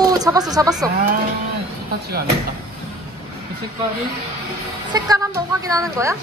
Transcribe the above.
오, 잡았어, 잡았어. 아, 터치가 안 됐다. 그 색깔이? 색깔 한번 확인하는 거야?